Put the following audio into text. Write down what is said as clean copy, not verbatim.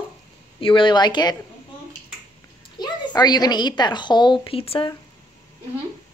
You really like it? Mm-hmm. Yeah, this Are you going to eat that whole pizza? Mm-hmm.